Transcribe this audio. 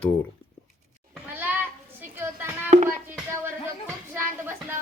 मला शिकवताना पाचवीचा वर्ग खूप शांत बसला.